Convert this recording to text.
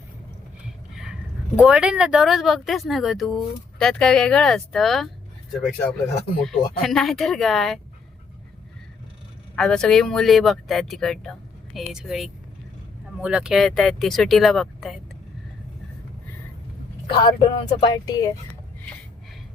गोल्डनला दररोज बघतेस ना ग तू, त्यात काय वेगळं असतं? त्याच्यापेक्षा आपल्या घरात मोठो हा. नाहीतर काय. आता सगळी मुले बघतायत तिकडनं, हे सगळी मुलं खेळतायत, ती सुटीला बघतायत. कार्टूनचं पार्टी आहे.